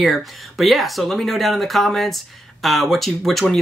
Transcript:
Here. But yeah, so let me know down in the comments which one you